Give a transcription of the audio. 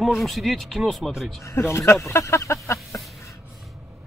Можем сидеть и кино смотреть. Прям запросто.